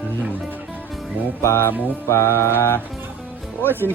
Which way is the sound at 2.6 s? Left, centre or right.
Left.